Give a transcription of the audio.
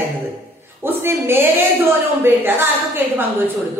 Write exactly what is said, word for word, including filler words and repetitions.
उसने मेरे दोनों बेटे, അത് ആർക്കൊക്കെ ആയിട്ട് പങ്കുവെച്ചു കൊടുത്തു?